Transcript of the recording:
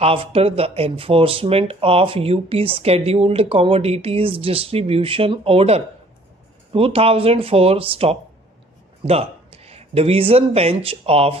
After the enforcement of UP Scheduled Commodities Distribution Order 2004 stop. The Division Bench of